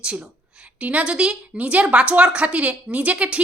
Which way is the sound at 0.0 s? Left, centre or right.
Centre.